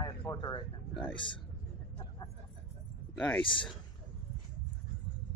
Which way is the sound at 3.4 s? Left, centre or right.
Centre.